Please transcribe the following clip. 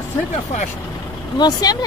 Sempre a faixa. Vão sempre.